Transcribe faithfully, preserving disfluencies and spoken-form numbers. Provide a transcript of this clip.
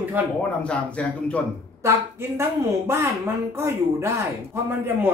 ชน โอ้น้ำสร้างแสงชุมชน ตักกินทั้งหมู่บ้านมันก็อยู่ได้เพราะมันจะหมด